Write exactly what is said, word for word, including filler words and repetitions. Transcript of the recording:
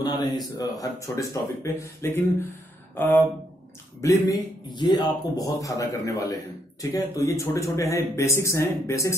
बना रहे हैं इस हर छोटे से टॉपिक पे, लेकिन बिलीव मी ये आपको बहुत फायदा करने वाले हैं, ठीक है। तो ये छोटे छोटे हैं, बेसिक्स हैं, बेसिक्स।